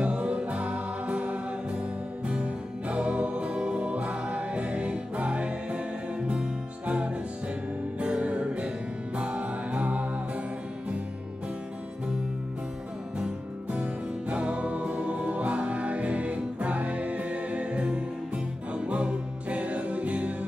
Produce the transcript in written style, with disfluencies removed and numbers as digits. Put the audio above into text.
No lie. No, I ain't crying. It's got a cinder in my eye. No, I ain't crying. I won't tell you.